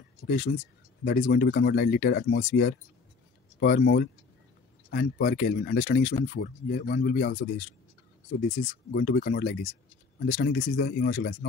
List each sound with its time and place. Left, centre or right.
0.3 s speech: left